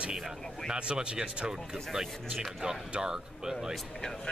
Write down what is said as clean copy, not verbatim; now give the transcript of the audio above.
Tina. Not so much against Toad, like Tina Dark, but like.